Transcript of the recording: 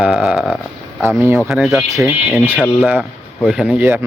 আমি ওখানে যাচ্ছি, ইনশাল্লাহ ওইখানে গিয়ে।